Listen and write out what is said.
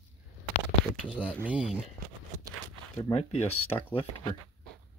What does that mean? There might be a stuck lifter.